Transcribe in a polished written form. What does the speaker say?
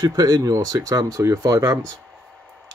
You put in your 6 amps or your 5 amps,